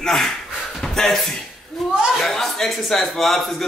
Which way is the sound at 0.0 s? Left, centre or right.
Centre.